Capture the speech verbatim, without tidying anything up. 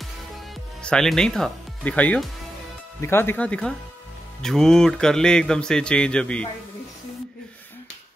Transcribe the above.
Silent नहीं था, दिखाइयो, दिखा दिखा दिखा। झूठ कर ले एकदम से चेंज अभी।